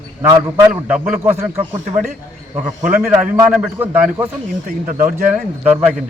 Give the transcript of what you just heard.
4 రూపాయలకు డబ్బుల కోసం కక్కుర్తిపడి ఒక కులం మీద అభిమానం పెట్టుకొని దానికోసం ఇంత దౌర్జన్యం, ఇంత దౌర్భాగ్యం.